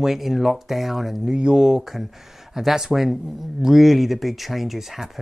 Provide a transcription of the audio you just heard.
Went in lockdown, and New York, and that's when really the big changes happened.